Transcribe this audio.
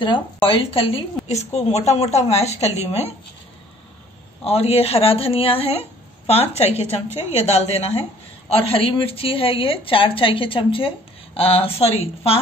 Boil कर ली, इसको मोटा मोटा मैश कर ली मैं। और ये हरा धनिया है 5 चाय के चमचे, ये डाल देना है। और हरी मिर्ची है ये 4 चाय के चमचे, सॉरी 5।